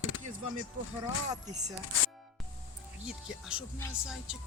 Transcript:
Хотів з вами погратися. Дітки, а щоб наш зайчик